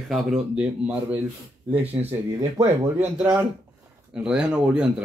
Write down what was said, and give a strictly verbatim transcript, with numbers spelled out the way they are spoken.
Hasbro de Marvel Legends Series. Después volvió a entrar, en realidad no volvió a entrar.